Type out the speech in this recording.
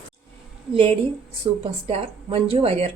Lady super star Manju Warrier.